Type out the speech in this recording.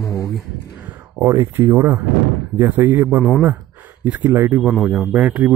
होगी। और एक चीज़ और है, जैसे ही ये बंद हो ना, इसकी लाइट भी बंद हो जाए, बैटरी भी।